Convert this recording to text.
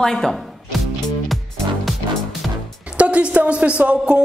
Lá então. Então aqui estamos, pessoal, com